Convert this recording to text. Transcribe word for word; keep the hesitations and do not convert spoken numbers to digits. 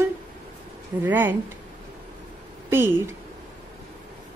Rent paid.